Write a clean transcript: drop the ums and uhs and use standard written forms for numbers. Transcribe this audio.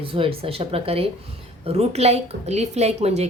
रायझॉइड्स अशा प्रकारे route like, leaf like म्हणजे.